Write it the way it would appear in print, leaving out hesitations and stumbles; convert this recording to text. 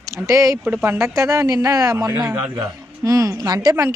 అంటే ఇప్పుడు పండగ కదా, నిన్న మొన్న కాదుగా. అంటే మనకి.